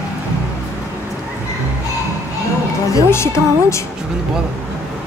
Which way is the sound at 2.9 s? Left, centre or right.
Left.